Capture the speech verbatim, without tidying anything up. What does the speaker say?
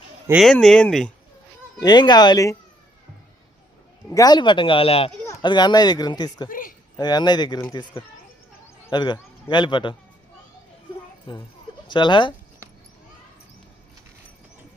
ఏంది ఏంది ఏం కావాలి? గాలిపటం కావాలా? అదిగో అన్నయ్య దగ్గర ఉంది, తీసుకో. అది అన్నయ్య దగ్గర ఉంది, తీసుకో. అదిగో గాలిపటం. చాలా.